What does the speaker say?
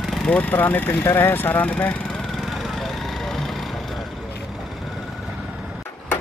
बहुत पुराने प्रिंटर है सरहिंद में।